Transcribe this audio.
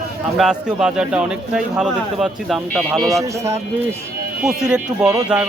আমরা আজকেও বাজারটা অনেকটাই ভালো দেখতে পাচ্ছি, দামটা ভালো যাচ্ছে। 26। কচির একটু বড়, যার।